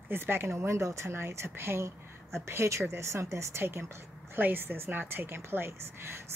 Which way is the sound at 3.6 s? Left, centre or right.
Right.